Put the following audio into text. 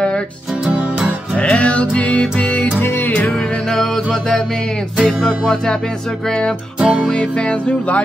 LGBT, who even knows what that means? Facebook, WhatsApp, Instagram, OnlyFans, new life.